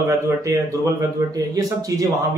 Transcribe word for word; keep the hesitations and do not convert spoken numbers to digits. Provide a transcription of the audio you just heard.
वैद्यवटी है, दुर्बल वैद्यवटी है, ये सब चीजें वहां भी।